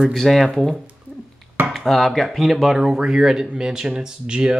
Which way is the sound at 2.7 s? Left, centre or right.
Centre.